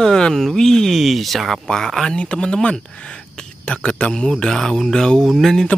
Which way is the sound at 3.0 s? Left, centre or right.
Left.